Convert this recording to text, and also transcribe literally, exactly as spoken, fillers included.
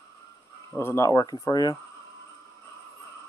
Was it not working for you?